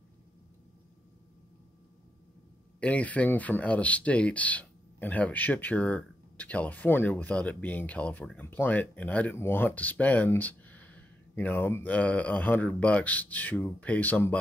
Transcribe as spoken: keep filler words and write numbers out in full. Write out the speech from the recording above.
anything from out of state and have it shipped here to California without it being California compliant. And I didn't want to spend, you know, uh, a hundred bucks to pay somebody.